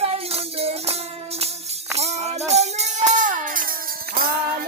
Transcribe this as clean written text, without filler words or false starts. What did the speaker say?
ఉండును. హల్లెలూయా.